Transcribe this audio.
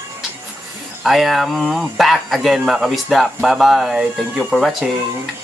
I am back again, mga kabisdak. Bye-bye. Thank you for watching.